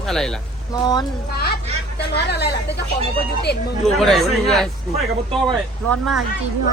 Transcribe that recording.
อะไรล่ะ ร้อน จะร้อนอะไรล่ะแต่เจ้าของมันก็อยู่เต็นมึง อยู่บ่ได้มันไง ไม่กับต่อไว้ ร้อนมากจริงๆพี่